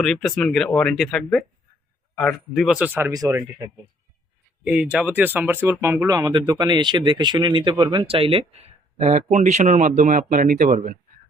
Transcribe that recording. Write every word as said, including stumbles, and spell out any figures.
Replacement warranty থাকবে আর দুই বছর সার্ভিস ওয়ারেন্টি থাকবে। এই যাবতীয় সাবমার্সিবল পাম্পগুলো আমাদের দোকানে এসে দেখে শুনে নিতে পারবেন, চাইলে কন্ডিশনের মাধ্যমে আপনারা নিতে পারবেন।